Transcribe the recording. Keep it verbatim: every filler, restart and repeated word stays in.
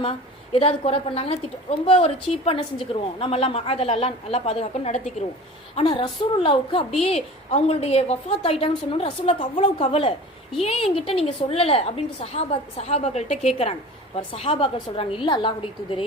ஏதாவது குறை பண்ணாங்கன்னா திட்டு, ரொம்ப ஒரு சீப்பாக என்ன செஞ்சுக்கிருவோம் நம்ம எல்லாம், அதெல்லாம் நல்லா பாதுகாக்கணும் நடத்திக்கிருவோம். ஆனால் ரசூலுல்லாவுக்கு அப்படியே அவங்களுடைய வஃபாத் ஆயிட்டாங்கன்னு சொன்னோன்னா ரசூலுல்லாவுக்கு அவ்வளவு கவலை. ஏன் என்கிட்ட நீங்கள் சொல்லலை அப்படின்ட்டு சஹாபா சஹாபாக்கள்கிட்ட கேட்குறாங்க. ஒரு சஹாபாக்கள் சொல்கிறாங்க, இல்லை அல்லாஹுடைய தூதரே.